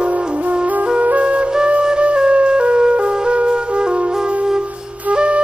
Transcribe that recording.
(no speech)